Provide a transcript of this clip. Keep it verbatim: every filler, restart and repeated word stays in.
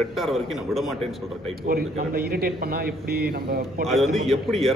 Set ஆகிற வரைக்கும் நான் விட மாட்டேன்னு சொல்கிற டைப். ஒரு நம்மளை இரிட்டேட் பண்ணால் எப்படி நம்ம அது வந்து எப்படி.